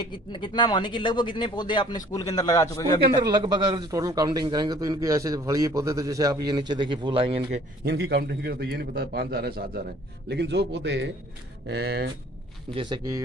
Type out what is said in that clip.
कितना माने कि लगभग कितने पौधे आपने स्कूल के अंदर लगा चुके हैं? स्कूल के अंदर लगभग अगर टोटल काउंटिंग करेंगे तो इनके ऐसे फलीय पौधे तो जैसे आप ये नीचे देखिए फूल आएंगे इनके, इनकी काउंटिंग करें तो ये नहीं पता 5,000 है 7,000 है। लेकिन जो पौधे जैसे कि।